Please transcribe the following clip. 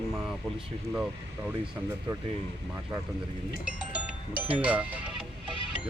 మా పోలీస్ స్టేషన్లో రౌడీస్ అందరితోటి మాట్లాడటం జరిగింది. ముఖ్యంగా.